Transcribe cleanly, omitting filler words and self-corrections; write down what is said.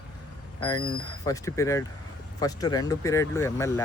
And first period, first రెండు పీరియడ్లు ML.